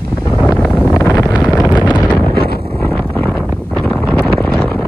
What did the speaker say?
(no speech)